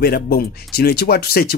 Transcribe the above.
Kubeera bbomu kino ekibwatuse.